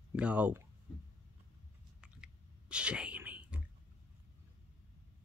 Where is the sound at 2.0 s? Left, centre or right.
Centre.